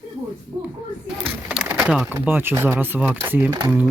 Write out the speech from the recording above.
Так, бачу зараз в акції.